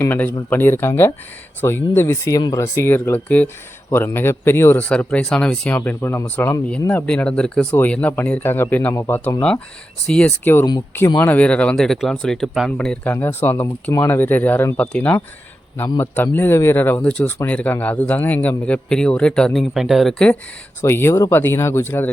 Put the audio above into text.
Management பண்ணியிருக்காங்க. So இந்த விஷயம் ரசிகர்களுக்கு ஒரு மிகப்பெரிய ஒரு சர்ப்ரைஸான விஷயம் அப்படின்னு கூட நம்ம சொல்லலாம். என்ன அப்படி நடந்திருக்கு, ஸோ என்ன பண்ணியிருக்காங்க அப்படின்னு நம்ம பார்த்தோம்னா, சிஎஸ்கே ஒரு முக்கியமான வீரரை வந்து எடுக்கலாம்னு சொல்லிட்டு பிளான் பண்ணியிருக்காங்க. ஸோ அந்த முக்கியமான வீரர் யாருன்னு பார்த்தீங்கன்னா, நம்ம தமிழக வீரரை வந்து சூஸ் பண்ணியிருக்காங்க. அதுதாங்க எங்கள் மிகப்பெரிய ஒரு டர்னிங் பாயிண்ட்டாக இருக்குது. ஸோ இவர் பார்த்தீங்கன்னா குஜராத்.